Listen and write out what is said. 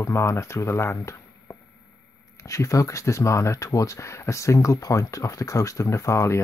Of mana through the land. She focused this mana towards a single point off the coast of Nephalia.